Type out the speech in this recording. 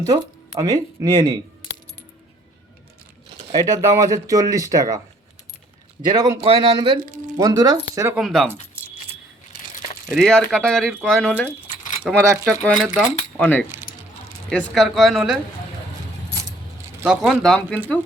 কিন্তু আমি নিয়ে নিই। এটার দাম আছে 40 টাকা। যেরকম কয়েন আনবেন বন্ধুরা সেরকম দাম। রেয়ার ক্যাটাগরির কয়েন হলে তোমার একটা কয়েনের দাম অনেক, স্কার কয়েন হলে তখন দাম কিন্তু।